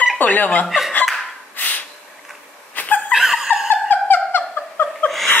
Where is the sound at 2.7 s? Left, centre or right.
Left.